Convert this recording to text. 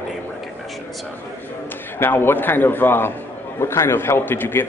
Name recognition. So now, what kind of help did you get